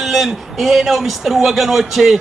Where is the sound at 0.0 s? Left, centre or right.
Centre.